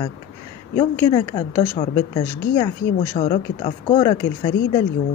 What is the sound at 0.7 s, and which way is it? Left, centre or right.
A woman's voice, centre.